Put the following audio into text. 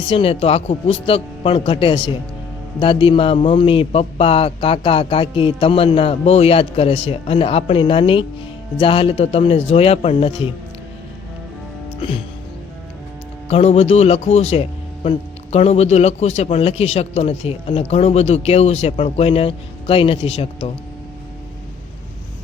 ને તો આખું પુસ્તક પણ ઘટે છે. દાદીમા, મમ્મી, પપ્પા, કાકા, કાકી, તમન્ના બહુ યાદ કરે છે અને આપણી નાની જાહલે તો તમને જોયા પણ નથી. ઘણું બધું લખવું છે પણ લખી શકતો નથી અને ઘણું બધું કહેવું છે પણ કોઈને કહી નથી શકતો.